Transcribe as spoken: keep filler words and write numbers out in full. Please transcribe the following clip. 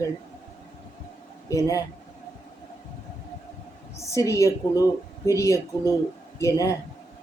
என, சிறிய குழு, பெரிய குழு என.